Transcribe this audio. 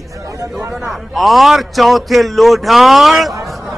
और चौथे लोढण।